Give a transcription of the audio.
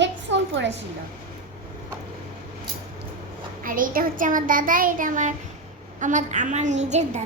Headphone পরেছিল। আর এইটা হচ্ছে আমার দাদা, এটা আমার আমার আমার নিজের দাদা।